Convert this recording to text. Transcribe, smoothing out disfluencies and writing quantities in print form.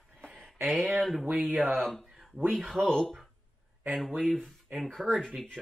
And we hope, and we've encouraged each